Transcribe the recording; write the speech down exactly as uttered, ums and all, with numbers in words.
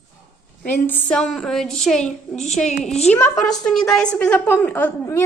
Więc są y, dzisiaj, dzisiaj zima po prostu nie daje sobie zapomnieć, nie.